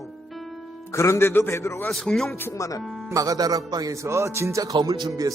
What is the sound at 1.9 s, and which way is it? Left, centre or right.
Speech, centre.